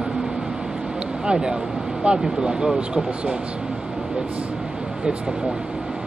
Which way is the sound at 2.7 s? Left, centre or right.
Right.